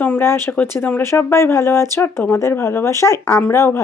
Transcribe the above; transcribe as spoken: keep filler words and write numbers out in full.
তোমরা? আশা করছি তোমরা সবাই ভালো আছো, আর তোমাদের ভালোবাসায় আমরাও ভালো।